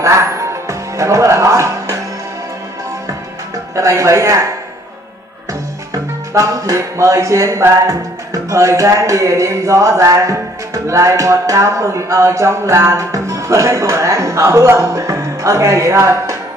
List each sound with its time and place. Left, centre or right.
0.0 s music: right
3.7 s music: right
6.3 s music: right